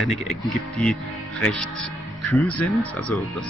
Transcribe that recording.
Einige Ecken gibt, die recht kühl sind. Also das